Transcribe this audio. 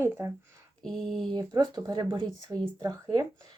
І просто переборіть свої страхи.